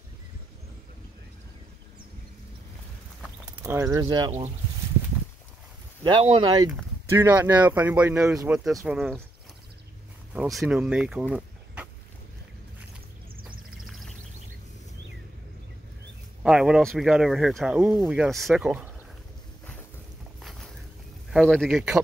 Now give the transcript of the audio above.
All right, there's that one. That one I do not know if anybody knows what this one is. I don't see no make on it. All right, what else we got over here, Ty? Ooh, we got a sickle. I'd like to get cut.